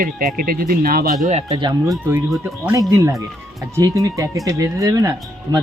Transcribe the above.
প্যাকেটে যদি না বাঁধো, একটা জামরুল তৈরি হতে অনেক দিন লাগে, আর যেই তুমি প্যাকেটে বেঁধে দেবে না, তোমার।